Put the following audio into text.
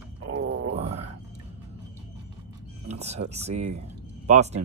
Oh. Let's see. Boston.